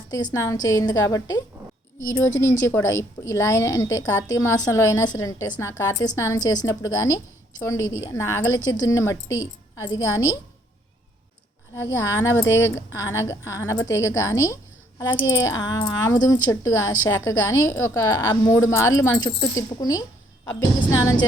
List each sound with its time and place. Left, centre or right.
0.3 s a woman's voice: centre
11.9 s a woman's voice: centre